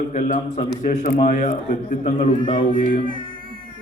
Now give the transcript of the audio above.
ക്കെല്ലാം സവിശേഷമായ വ്യക്തിത്വങ്ങൾ ഉണ്ടാവുകയും.